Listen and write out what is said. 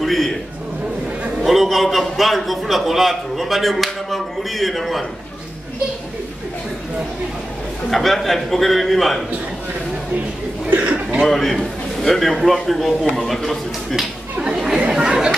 Muliye. Olo ukaluta ku banki ufuna collateral, lomba ne mng'anda mwangu muliye na mwana. Kapena atipokerere ni mani. Umoyo lini. Lero ndiye mkulu wa mpingo wopuma, Mateo 16.